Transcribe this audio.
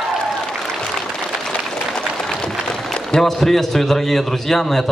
Я вас приветствую, дорогие друзья, на этом.